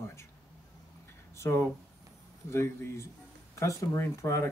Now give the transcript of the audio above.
Much. So the Custom Marine product.